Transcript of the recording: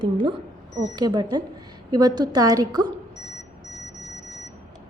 ತಿಂಗಳು. Okay button. ಇವತ್ತು ತಾರೀಕು.